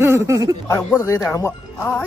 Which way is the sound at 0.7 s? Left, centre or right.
Centre.